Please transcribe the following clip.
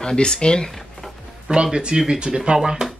And it's in. Plug the TV to the power.